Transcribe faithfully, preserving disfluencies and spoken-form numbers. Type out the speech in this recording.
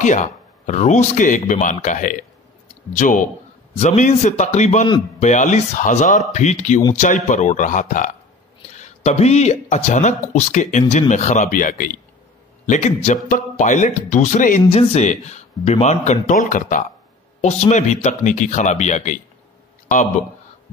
वाकया रूस के एक विमान का है जो जमीन से तकरीबन बयालीस हजार फीट की ऊंचाई पर उड़ रहा था। तभी अचानक उसके इंजन में खराबी आ गई, लेकिन जब तक पायलट दूसरे इंजन से विमान कंट्रोल करता, उसमें भी तकनीकी खराबी आ गई। अब।